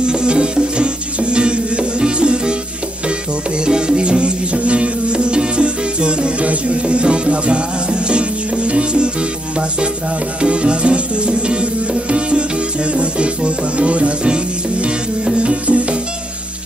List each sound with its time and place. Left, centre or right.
0.0 s music: right
3.6 s music: right
10.4 s music: right